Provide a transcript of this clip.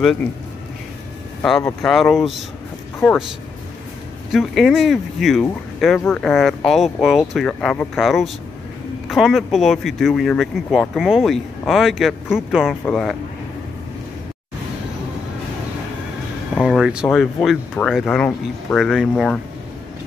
It and avocados, of course. Do any of you ever add olive oil to your avocados? Comment below if you do when you're making guacamole. I get pooped on for that. Alright, so I avoid bread. I don't eat bread anymore.